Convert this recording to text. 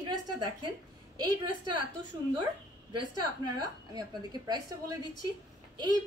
ড্রেসটা দেখেন, এই ড্রেসটা এত সুন্দর ড্রেসটা, আমি আপনাদেরকে প্রাইসটা বলে দিচ্ছি। এই